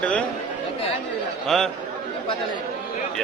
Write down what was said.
ಹಾ.